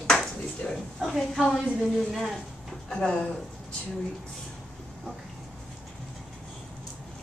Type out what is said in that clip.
That's what he's doing. Okay, how long has he been doing that? About 2 weeks. Okay.